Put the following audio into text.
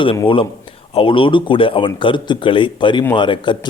மூலம் அவளோடு கூட அவன் கருத்துக்களை பரிமாற கற்று.